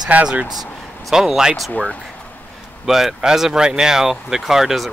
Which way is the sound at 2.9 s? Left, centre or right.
Centre.